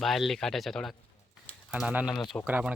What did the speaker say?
બહાર કાઢે છે થોડાક. આ નાના નાના છોકરા પણ.